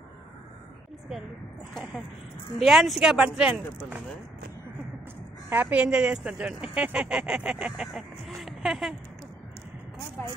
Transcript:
డియాన్స్గా birthday అండి. Happy enjoy చేస్తాను చూడండి.